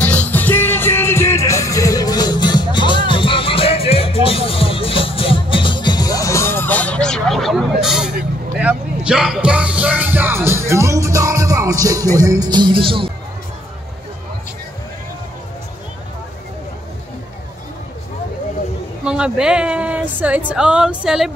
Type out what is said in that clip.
Jump up, turn down, and move it all around. Shake your hand to the song. Mga bes, so it's all celebrated.